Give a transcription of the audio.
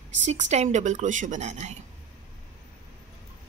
6 time double crochet बनाना है।